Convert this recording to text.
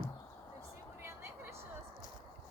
Ти всі бур'яни вирішила?